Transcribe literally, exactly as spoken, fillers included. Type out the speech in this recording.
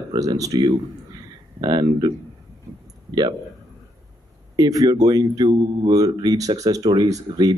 Presents to you. And yeah, if you're going to uh, read success stories, read.